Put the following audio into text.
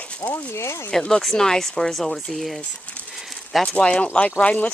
Oh, yeah. It looks nice for as old as he is. That's why I don't like riding with